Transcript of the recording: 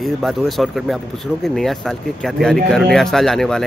ये बात हो गई शॉर्टकट में आपको पूछ रहा हूँ कि नया साल की क्या तैयारी कर रहे हो, नया साल आने वाला है।